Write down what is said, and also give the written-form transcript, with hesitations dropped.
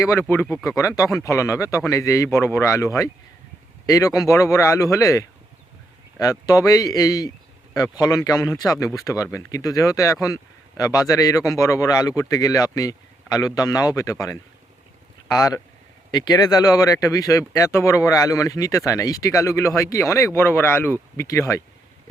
একেবারে পরিপক্ক করেন তখন ফলন হবে। তখন এই যে এই বড় বড় আলু হয়, এইরকম বড় বড় আলু হলে তবেই এই ফলন কেমন হচ্ছে আপনি বুঝতে পারবেন। কিন্তু যেহেতু এখন বাজারে এরকম বড় বড় আলু করতে গেলে আপনি আলুর দাম নাও পেতে পারেন। আর এই ক্যারেজ আলু আবার একটা বিষয়, এত বড় বড় আলু মানুষ নিতে চায় না। স্টিক আলুগুলো হয় কি, অনেক বড় বড় আলু বিক্রি হয়।